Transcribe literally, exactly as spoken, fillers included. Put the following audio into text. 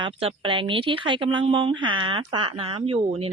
จะแปลงนี้ที่ใครกำลังมองหาสระน้ำอยู่นี่